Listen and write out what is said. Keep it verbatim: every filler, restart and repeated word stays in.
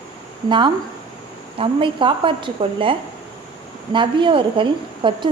நாம் நம்மை காப்பாற்றிக் கொள்ள நபியவர்கள் கற்று.